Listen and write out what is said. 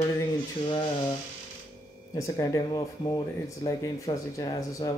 Everything into it's a kind of mode. It's like infrastructure as a service.